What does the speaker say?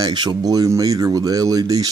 Actual blue meter with the LED.